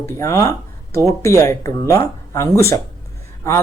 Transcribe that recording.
ആ തോട്ടിയായിട്ടുള്ള അങ്കുശം.